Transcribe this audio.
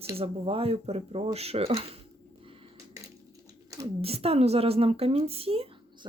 Це забуваю, перепрошую. Дістану зараз нам камінці.